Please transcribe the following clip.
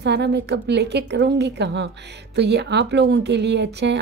सारा मेकअप लेके करूँगी कहाँ। तो ये आप लोगों के लिए अच्छा है।